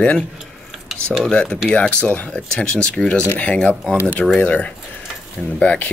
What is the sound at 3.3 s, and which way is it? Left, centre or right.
Speech, left.